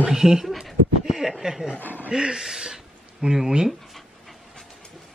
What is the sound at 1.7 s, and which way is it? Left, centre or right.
Speech, left.